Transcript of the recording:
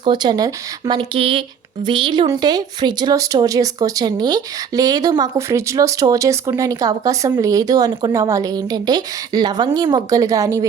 అనేది మనకి వీలుంటే ఫ్రిడ్జ్లో స్టోర్ చేసుకోవచ్చండి. లేదు మాకు ఫ్రిడ్జ్లో స్టోర్ చేసుకోవడానికి అవకాశం లేదు అనుకున్న వాళ్ళు ఏంటంటే లవంగి మొగ్గలు కానీ.